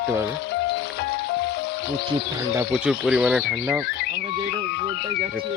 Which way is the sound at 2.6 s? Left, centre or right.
Centre.